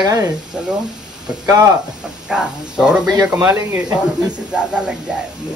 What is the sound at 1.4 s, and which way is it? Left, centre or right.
Speech, centre.